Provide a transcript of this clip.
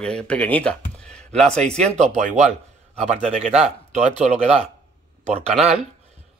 Es pequeñita. La 600, pues igual. Aparte de que da todo esto es lo que da por canal.